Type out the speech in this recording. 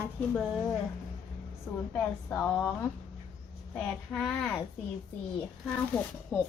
ที่เบอร์ 0828544566